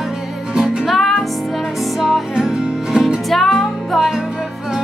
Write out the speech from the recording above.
Last that I saw him down by a river.